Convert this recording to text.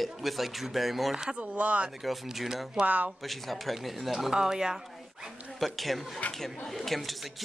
With like Drew Barrymore. That's a lot. And the girl from Juno. Wow. But she's not pregnant in that movie. Oh yeah. But Kim's just like,